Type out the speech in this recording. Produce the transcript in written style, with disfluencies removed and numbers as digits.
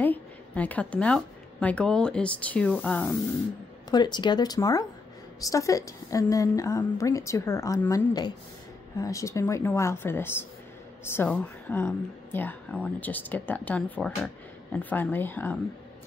And I cut them out. My goal is to put it together tomorrow, stuff it, and then bring it to her on Monday. She's been waiting a while for this. So yeah, I want to just get that done for her and finally.